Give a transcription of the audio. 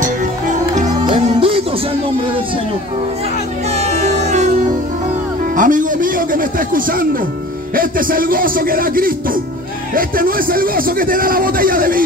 Bendito sea el nombre del Señor. Amigo mío que me está escuchando, este es el gozo que da Cristo. Este no es el gozo que te da la botella de vino.